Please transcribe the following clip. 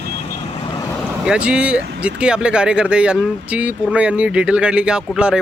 याची जितके आपले कार्यकर्ते यांची पूर्ण यांनी डिटेल काढली की हा कुठला.